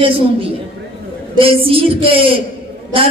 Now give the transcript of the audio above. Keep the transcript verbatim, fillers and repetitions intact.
Es un día. Decir que dar